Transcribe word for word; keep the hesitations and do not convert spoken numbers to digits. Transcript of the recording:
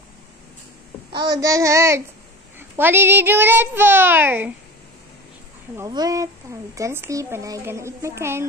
Oh, that hurts. What did you do that for? I'm over it. I'm gonna sleep and I'm gonna eat my candy.